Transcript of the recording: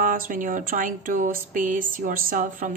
When you're trying to space yourself from